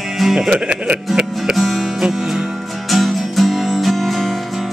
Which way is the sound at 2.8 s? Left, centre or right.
Centre.